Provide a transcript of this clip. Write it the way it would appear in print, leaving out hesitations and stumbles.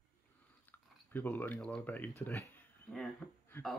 People are learning a lot about you today. Yeah.